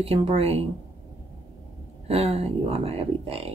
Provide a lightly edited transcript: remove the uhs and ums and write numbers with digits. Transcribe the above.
Can bring. You are my everything.